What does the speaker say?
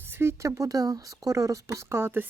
Суцвіття буде скоро розпускатись.